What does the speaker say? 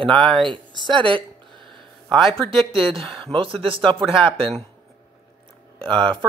And I said it. I predicted most of this stuff would happen.